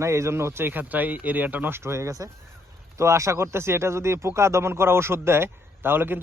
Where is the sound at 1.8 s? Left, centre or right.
Right.